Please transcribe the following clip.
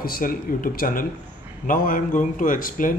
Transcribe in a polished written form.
Official YouTube channel. Now I am going to explain